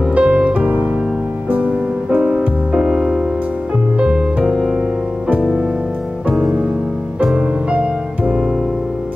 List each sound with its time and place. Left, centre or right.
0.1 s music: right
7.3 s music: right